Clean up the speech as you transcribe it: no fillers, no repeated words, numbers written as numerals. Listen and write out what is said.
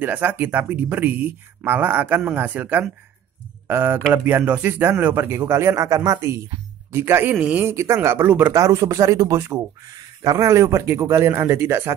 Tidak sakit tapi diberi, malah akan menghasilkan kelebihan dosis dan leopard gecko kalian akan mati. Jika ini kita nggak perlu bertaruh sebesar itu bosku. Karena leopard gecko kalian Anda tidak sakit.